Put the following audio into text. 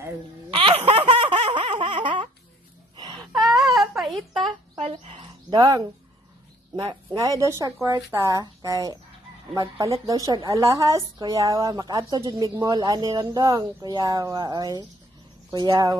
Ah, paita. Dong. Ngay daw siya kwarta kay magpalit daw siya alahas, kuyawa, makaadto jud mig mall ani ron dong, kuyawa oy. Kuyawa.